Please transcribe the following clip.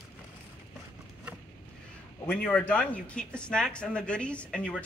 When you are done, you keep the snacks and the goodies, and you return.